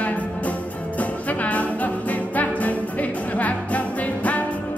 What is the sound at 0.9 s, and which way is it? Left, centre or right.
Music, left.